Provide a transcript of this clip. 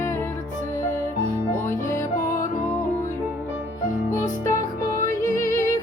Серце моє порою, в устах моїх.